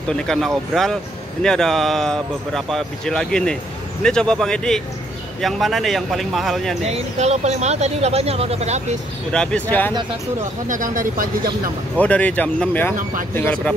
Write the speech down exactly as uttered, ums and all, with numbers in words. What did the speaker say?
Ini karena obral, ini ada beberapa biji lagi nih. Ini coba Bang Edi, yang mana nih yang paling mahalnya nih? Yang ini kalau paling mahal tadi udah banyak, udah pada habis. Udah habis kan? ya, Tinggal satu doang. Kan dagang dari pagi jam enam, Bang. Oh, dari jam enam ya. Jam enam pagi. Tinggal berapa?